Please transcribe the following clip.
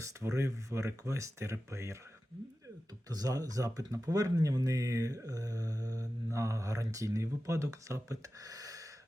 Створив request і repair. Тобто запит на повернення, вони на гарантійний випадок запит.